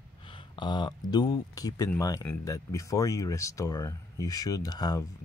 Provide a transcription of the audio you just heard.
Do keep in mind that before you restore, you should have